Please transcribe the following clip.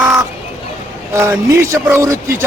नीच प्रवृत्तीच्या.